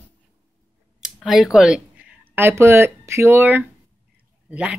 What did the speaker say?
How you call it? I put pure latte.